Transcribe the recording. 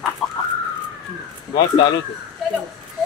बहुत सालों से। चलो।